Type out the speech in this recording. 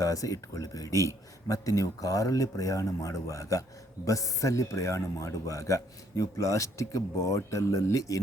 ಇಟ್ಕೊಳ್ಬೇಡಿ. ಮತ್ತು ನೀವು ಕಾರಲ್ಲಿ ಪ್ರಯಾಣ ಮಾಡುವಾಗ, ಬಸ್ಸಲ್ಲಿ ಪ್ರಯಾಣ ಮಾಡುವಾಗ ನೀವು ಪ್ಲಾಸ್ಟಿಕ್ ಬಾಟಲಲ್ಲಿ.